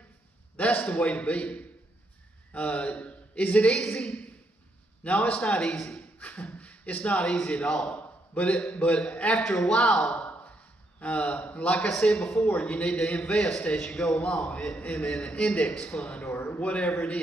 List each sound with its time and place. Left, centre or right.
0.6 s a man's voice: left
3.7 s a man's voice: centre
5.0 s a man's voice: left
6.1 s a sound: left
7.2 s a man's voice: centre
8.0 s a sound: left
8.7 s a man's voice: left
9.4 s a man's voice: centre
11.0 s a man's voice: left
11.9 s a man's voice: centre
12.4 s a man's voice: left
15.7 s a man's voice: centre
16.5 s a man's voice: left